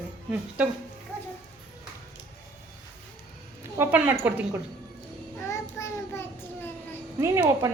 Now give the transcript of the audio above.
ಹ್ಞೂ, ತಗೋ, ಓಪನ್ ಮಾಡ್ಕೊಡ್ತೀನಿ ಕೊಡು. ನೀನೇ ಓಪನ್.